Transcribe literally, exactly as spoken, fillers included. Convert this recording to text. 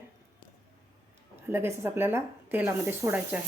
लगेचच आपल्याला तेलामध्ये सोडायचे आहे.